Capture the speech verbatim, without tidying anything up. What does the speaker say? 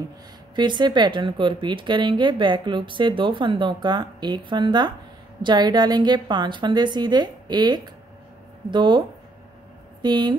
फिर से पैटर्न को रिपीट करेंगे। बैक लूप से दो फंदों का एक फंदा, जाली डालेंगे पांच फंदे सीधे, एक, दो, तीन।